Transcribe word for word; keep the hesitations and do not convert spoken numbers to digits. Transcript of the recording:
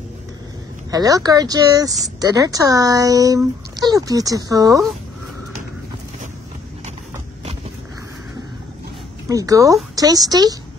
Hello, gorgeous. Dinner time. Hello, beautiful. Here you go. Tasty?